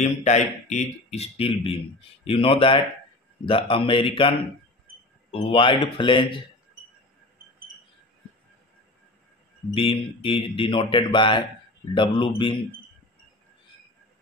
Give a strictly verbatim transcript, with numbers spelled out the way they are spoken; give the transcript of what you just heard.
Beam type is steel beam. You know that the American wide flange beam is denoted by W beam.